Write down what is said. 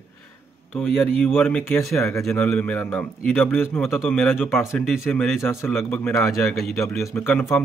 तो यार यूआर में कैसे आएगा जनरल में मेरा नाम? EWS में होता तो मेरा जो परसेंटेज है मेरे हिसाब से लगभग मेरा आ जाएगा EWS में, कंफर्म।